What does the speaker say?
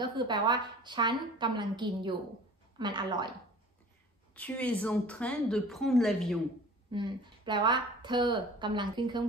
ก็คือแปลว่า ฉันกำลังกินอยู่ มันอร่อย Tu es en train de prendre l'avion. แปลว่า เธอกำลังขึ้นเครื่อง